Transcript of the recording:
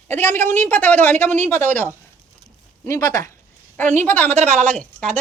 এদিকে আমি কেমন নিম পাতা, ওই দেখো, আমি কেমন নিম পাতা, ওই দেখো নিম পাতা, কারণ নিম পাতা আমাদের ভালো লাগে। কাদের।